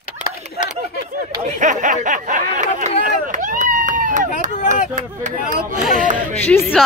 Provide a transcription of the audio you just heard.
She's